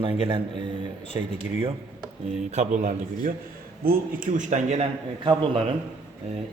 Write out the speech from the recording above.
Gelen şey de giriyor. Kablolar da giriyor. Bu iki uçtan gelen kabloların